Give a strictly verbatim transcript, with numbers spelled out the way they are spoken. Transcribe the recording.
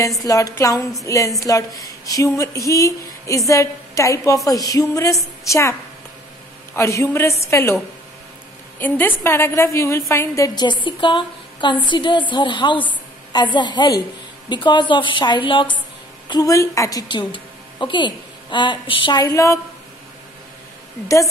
Lancelot, Clown Lancelot. Humor, he is a type of a humorous chap or humorous fellow. In this paragraph, you will find that Jessica considers her house as a hell because of Shylock's cruel attitude. Okay, uh, Shylock does.